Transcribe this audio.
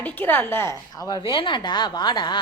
அடிக்கிறாள்ல அவ, வேணாண்டா வாடா.